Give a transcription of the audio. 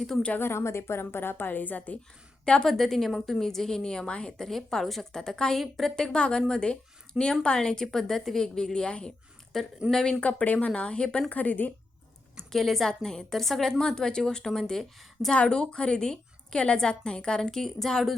तुमच्या घरामध्ये परंपरा पाळली जाते त्या पद्धतीने मग तुम्ही जे हे नियम आहेत तर हे पाळू शकता. तर काही प्रत्येक भागांमध्ये नियम पाळण्याची पद्धत वेगवेगळी आहे. तर नवीन कपडे म्हणा हे पण खरेदी केले जात नाही. तर सगळ्यात महत्त्वाची गोष्ट म्हणजे झाडू खरेदी केला जात नाही, कारण की झाडू.